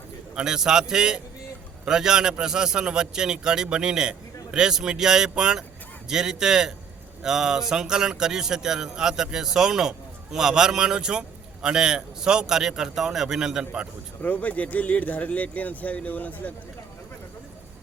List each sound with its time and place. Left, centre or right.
0.3 s a man's voice: centre
14.2 s speech: centre